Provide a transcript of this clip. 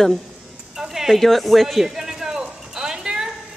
Them. Okay. They do it with you. You're gonna go under.